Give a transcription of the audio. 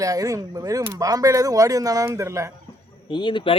எதுவும் வெறும் பாம்பேல எதுவும் ஓடி வந்தானான்னு தெரியல. இங்கேருந்து.